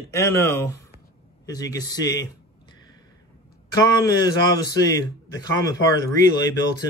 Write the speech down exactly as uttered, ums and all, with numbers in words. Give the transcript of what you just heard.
N O, as you can see. COM is obviously the common part of the relay built in.